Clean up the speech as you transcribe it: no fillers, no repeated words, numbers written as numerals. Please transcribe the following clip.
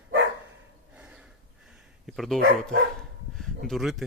І продовжувати дурити.